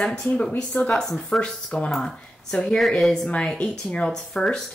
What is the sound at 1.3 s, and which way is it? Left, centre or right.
Speech, centre.